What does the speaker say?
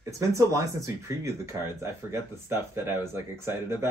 It's been so long since we previewed the cards. I forget the stuff that I was like excited about.